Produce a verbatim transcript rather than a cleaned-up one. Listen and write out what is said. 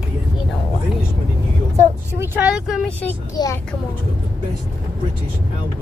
You know why. So, should we try the Grimace Shake? Yeah, come on. Best British album.